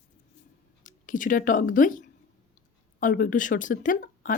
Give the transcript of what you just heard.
কিছুটা টক দই, অল্প একটু সরষের তেল আর